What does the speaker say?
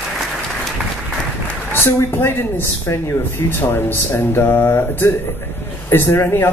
So we played in this venue a few times, and is there any other?